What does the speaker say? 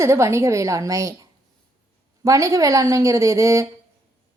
வணிக வேளாண்மை. வணிக வேளாண்மைங்கிறது எது?